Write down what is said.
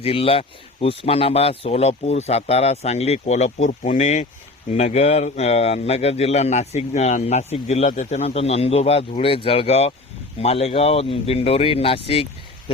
जिल्हा, उस्मानाबाद, सोलापूर, सातारा, सांगली, कोल्हापूर, पुणे, नगर जिल्हा, नाशिक जिल्हा, त्याच्यानंतर नंदुरबार, धुळे, जळगाव, मालेगाव, दिंडोरी, नाशिक.